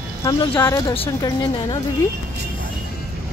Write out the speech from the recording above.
हम लोग जा रहे हैं दर्शन करने नैना देवी।